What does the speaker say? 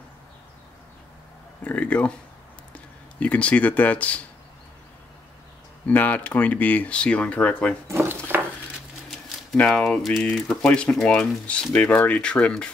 There you go. You can see that that's not going to be sealing correctly. Now the replacement ones, they've already trimmed.